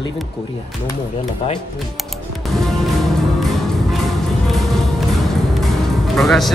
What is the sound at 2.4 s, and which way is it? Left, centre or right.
Music, centre.